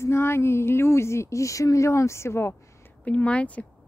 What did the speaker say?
Знания, иллюзии и еще миллион всего. Понимаете?